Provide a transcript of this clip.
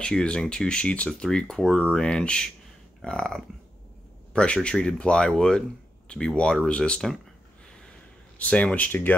Using two sheets of 3/4 inch pressure treated plywood to be water resistant, sandwiched together.